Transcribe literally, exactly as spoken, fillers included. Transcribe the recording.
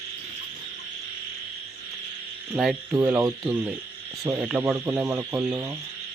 Night twelve అవుతుంది. So ఎట్లా పడుకున్నాయి మన కోళ్ళు?